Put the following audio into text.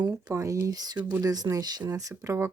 Група, і все буде знищено. Це провокація.